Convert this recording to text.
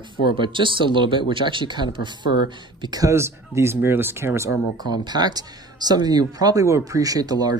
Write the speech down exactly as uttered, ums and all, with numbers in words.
four, but just a little bit, which I actually kind of prefer because these mirrorless cameras are more compact. Some of you probably will appreciate the large